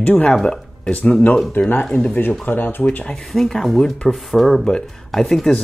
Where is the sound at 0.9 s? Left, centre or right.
Left.